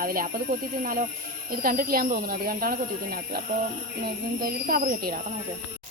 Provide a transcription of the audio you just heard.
രാവിലെ. അപ്പോൾ അത് കൊത്തി തിന്നാലോ, ഇത് കണ്ടിട്ടില്ലാന്ന് തോന്നുന്നു, അത് കണ്ടാണ് കൊത്തി തിന്നാത്തത്. അപ്പോൾ എന്തായാലും ഒരു കവർ കെട്ടിയിടാം. അപ്പോൾ നമുക്ക്.